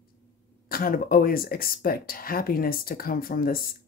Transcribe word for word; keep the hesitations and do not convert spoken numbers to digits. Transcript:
kind of always expect happiness to come from this.